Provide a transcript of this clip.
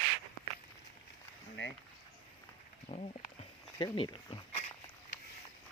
ตรงไหน โอ้ แถวนี้ล่ะ